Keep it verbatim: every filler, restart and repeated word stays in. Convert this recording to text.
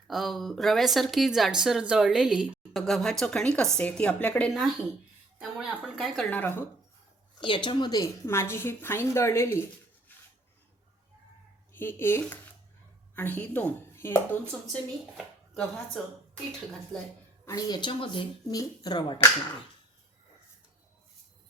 रव्यासारखी जाडसर जळलेली गव्हाचं कणिक असते, ती आपल्याकडे नाही, त्यामुळे आपण काय करणार आहोत, याच्यामध्ये माझी ही फाईन दळलेली ही एक आणि ही दोन, हे दोन चमचे मी गव्हाचं पीठ घातलं आहे आणि याच्यामध्ये मी रवा टाकणार आहे.